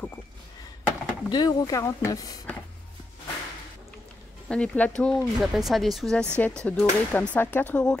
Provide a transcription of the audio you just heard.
Coco. 2,49 €. Les plateaux, ils appellent ça des sous-assiettes dorées comme ça, 4,99